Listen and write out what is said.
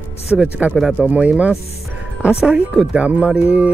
すぐ近くだと思います。旭区ってあんまり